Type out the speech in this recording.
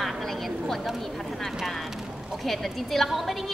กอะไรเงี้ยทุกคนก็มีพัฒนาการโอเค แต่จริงๆแล้วเขาก็ไม่ได้